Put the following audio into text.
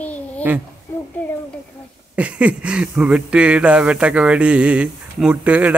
வெட்டுடா வெட்டக்க வெடி, முட்டுடா.